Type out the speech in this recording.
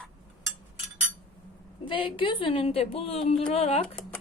Ve göz önünde bulundurarak.